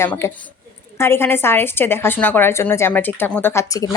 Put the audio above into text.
আমাকে। আর এখানে স্যার এসছে দেখাশোনা করার জন্য যে আমরা ঠিকঠাক মতো খাচ্ছি কিনা।